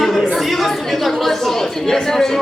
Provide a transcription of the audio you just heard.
Сіли собі так розповіли.